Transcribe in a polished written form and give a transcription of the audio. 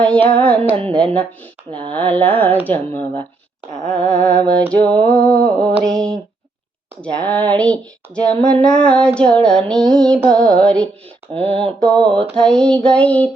આનંદના લાલા જમવા આવજો રે. જાળી જમના જળની ભરી, હું તો થઈ ગઈ.